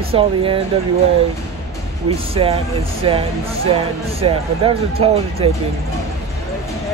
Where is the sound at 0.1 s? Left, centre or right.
Centre.